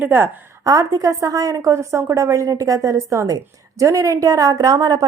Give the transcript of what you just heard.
ఆర్థిక సహాయం కోసం కూడా వెళ్ళినట్టుగా తెలుస్తోంది. జూనియర్ ఎన్టీఆర్ ఆ గ్రామాల